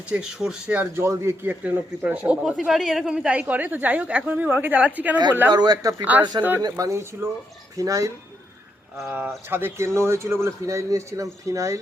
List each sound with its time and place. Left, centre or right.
0.1 s speech: centre
0.9 s a woman's voice: right; by 2.4 s centre
2.4 s a woman's voice: centre
5.5 s a man's voice: right
7.8 s speech: right
9.0 s a man's voice: right